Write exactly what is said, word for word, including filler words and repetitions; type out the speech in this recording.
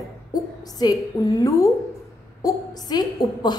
उ से उल्लू, उ से उपहार।